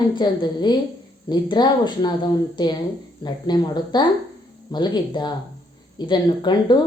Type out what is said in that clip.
ಮಂಚದಲ್ಲಿ ನಿದ್ರಾವಶನಾದಂತೆ ನಟನೆ ಮಾಡುತ್ತಾ ಮಲಗಿದ್ದ. ಇದನ್ನು ಕಂಡು.